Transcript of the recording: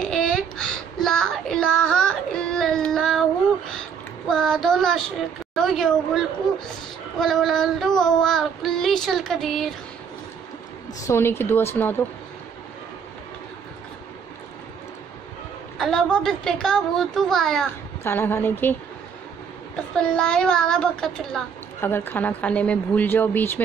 एक ला इलाहा इल्लल्लाहु वहदहु ला शरीका लहू लहुल मुल्कु व लहुल हम्दु व हुवा अला कुल्ली शैइन कदीर। सोने की दुआ सुना दो। अल्लाहुम्मा बिस्मिका अमूतु व अहया। खाना खाने की। बिस्मिल्लाहि व अला बरकतिल्लाह। अगर खाना खाने में भूल जाओ बीच में।